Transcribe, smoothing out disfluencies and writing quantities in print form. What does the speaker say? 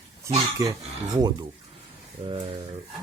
Тільки воду.